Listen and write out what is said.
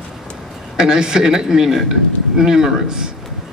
And I say, and I mean it, numerous.